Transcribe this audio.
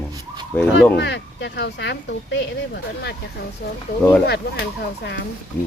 ไปลง ส่วนมากจะเข้าสามตัวเป๊ะเลยบ่ส่วนมากจะเข้าสองตัว มีงวดว่าหันเข้าสาม